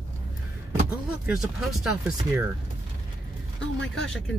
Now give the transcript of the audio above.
Oh, look, there's a post office here. Oh my gosh, I can